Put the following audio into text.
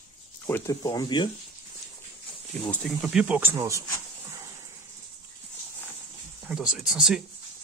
Heute bauen wir die lustigen Papierboxen aus. Und da setzen sie.